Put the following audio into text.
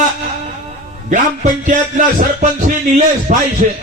ગ્રામ પંચાયતના સરપંચ શ્રી નિલેશભાઈ છે.